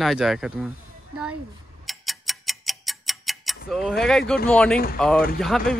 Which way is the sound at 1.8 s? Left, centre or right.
Centre.